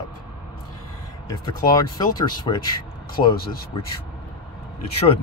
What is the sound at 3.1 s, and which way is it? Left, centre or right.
Speech, left.